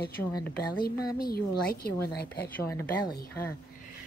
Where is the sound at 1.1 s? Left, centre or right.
Left.